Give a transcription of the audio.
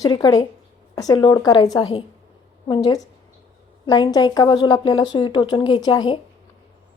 दुसरीकडे असे लोड करायचं आहे. म्हणजेच लाईनच्या एका बाजूला आपल्याला सुई टोचून घ्यायची आहे.